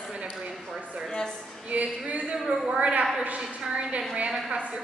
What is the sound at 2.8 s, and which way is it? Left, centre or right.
Speech, right.